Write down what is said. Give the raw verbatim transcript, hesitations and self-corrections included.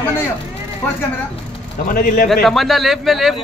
First camera. Tamannaah ji left में। तमन्ना left में, left.